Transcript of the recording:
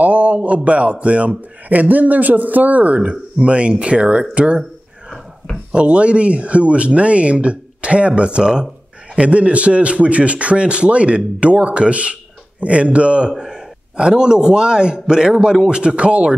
All about them. And then there's a third main character, a lady who was named Tabitha, and then it says, which is translated Dorcas. And I don't know why, but everybody wants to call her